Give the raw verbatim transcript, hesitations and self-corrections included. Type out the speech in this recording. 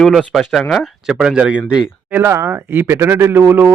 లో స్పష్టంగా చెప్పడం జరిగింది. ఇలా ఈ పెటర్నిటీ లీవులు.